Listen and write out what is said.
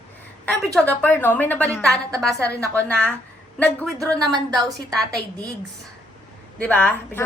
Ay, videographer, no? May nabalitaan at nabasa rin ako na nag-withdraw naman daw si Tatay Diggs. 'Di ba?